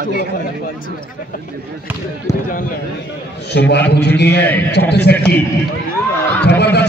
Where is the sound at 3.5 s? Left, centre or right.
Left.